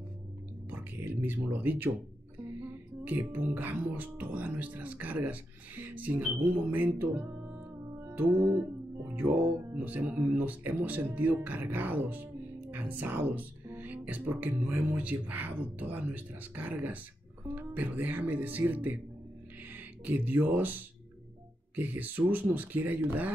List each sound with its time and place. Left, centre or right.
1.2 s music: right
7.0 s speech: right
8.1 s music: right
19.7 s speech: right
21.7 s music: right